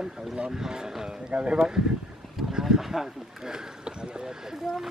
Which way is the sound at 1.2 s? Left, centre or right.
Right.